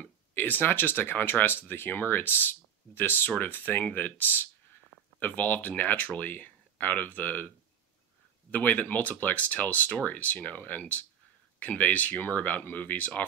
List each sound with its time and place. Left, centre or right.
0.3 s speech: left